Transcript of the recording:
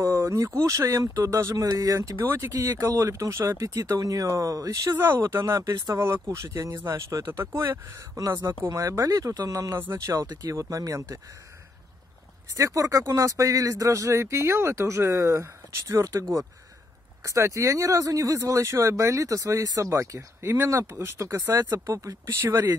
Не кушаем, то даже мы и антибиотики ей кололи, потому что аппетита у нее исчезал, вот она переставала кушать, я не знаю, что это такое. У нас знакомая болит, вот он нам назначал такие вот моменты. С тех пор, как у нас появились дрожжи IPL, это уже четвертый год. Кстати, я ни разу не вызвала еще айболита своей собаке. Именно что касается по пищеварению.